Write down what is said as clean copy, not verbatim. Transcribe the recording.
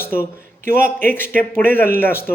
असतो किंवा एक स्टेप पुढे झालेला असतो.